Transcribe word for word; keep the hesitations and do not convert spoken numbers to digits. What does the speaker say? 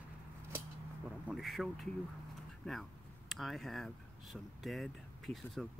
What I want to show to you now, I have some dead pieces of